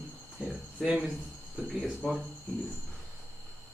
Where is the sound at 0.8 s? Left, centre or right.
Centre.